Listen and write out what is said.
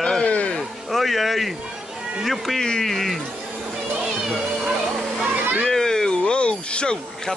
Oh jee. Joepie. Wow, zo. Ik ga